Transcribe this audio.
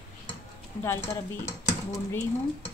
डालकर अभी भून रही हूँ।